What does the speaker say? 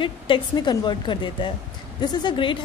Text में convert कर देता है। This is a great.